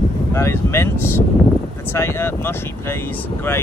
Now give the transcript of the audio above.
That is mince, potato, mushy peas, gravy.